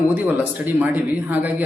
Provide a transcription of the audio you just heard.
ಓದಿವಲ್ಲ, study ಮಾಡಿವಿ, ಹಾಗಾಗಿ.